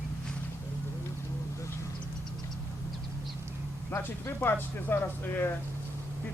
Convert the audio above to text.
Значить, ви бачите зараз.